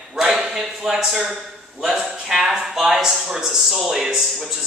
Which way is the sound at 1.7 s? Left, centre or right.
Centre.